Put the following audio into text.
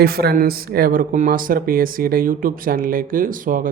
Hi friends, ഏവർക്കും master PSCയുടെ YouTube ചാനലിലേക്ക് സ്വാഗതം.